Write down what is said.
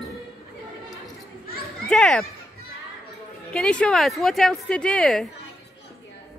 Deb, can you show us what else to do?